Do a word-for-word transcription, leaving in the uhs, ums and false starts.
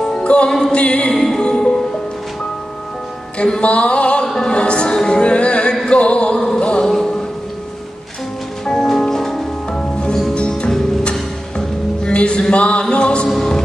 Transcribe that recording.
Contigo, que mal me hace recordar. Mis manos.